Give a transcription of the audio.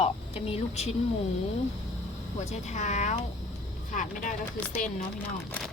จะมีลูกชิ้นหมู หัวไชเท้า ขาดไม่ได้ก็คือเส้นเนาะพี่น้อง